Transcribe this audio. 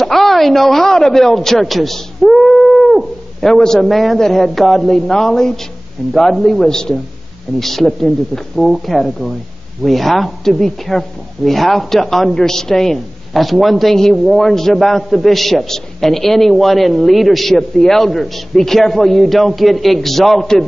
I know how to build churches. Woo! There was a man that had godly knowledge and godly wisdom, and he slipped into the fool category. We have to be careful. We have to understand. That's one thing he warns about the bishops and anyone in leadership, the elders. Be careful you don't get exalted.